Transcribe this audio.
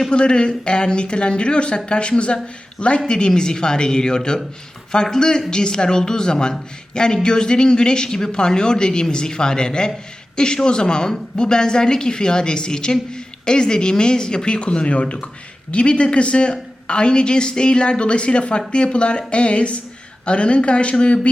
Yapıları eğer nitelendiriyorsak karşımıza like dediğimiz ifade geliyordu. Farklı cinsler olduğu zaman, yani gözlerin güneş gibi parlıyor dediğimiz ifadede işte o zaman bu benzerlik ifadesi için as dediğimiz yapıyı kullanıyorduk. Gibi takısı aynı cins değiller, dolayısıyla farklı yapılar as, arının karşılığı.